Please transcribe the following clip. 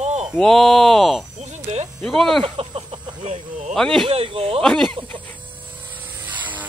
와. 고수인데? 이거는 뭐야 이거? 아니. 뭐야 이거? 아니.